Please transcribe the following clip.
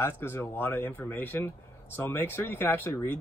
Because there's a lot of information. So make sure you can actually read.